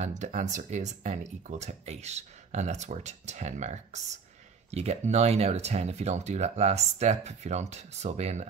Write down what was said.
And the answer is n equal to 8, and that's worth 10 marks. You get 9 out of 10 if you don't do that last step, if you don't sub in.